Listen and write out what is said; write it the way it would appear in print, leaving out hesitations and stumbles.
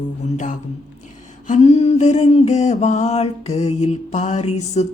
உண்டாகும். அந்தரங்க வாழ்க்கையில் பரிசு.